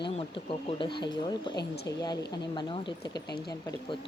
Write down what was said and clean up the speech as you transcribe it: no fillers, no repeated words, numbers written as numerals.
ముట్టుకోకూడదు. అయ్యో ఇప్పుడు ఏం చెయ్యాలి అని మనోహరి తెగ టెన్షన్ పడిపోతూ.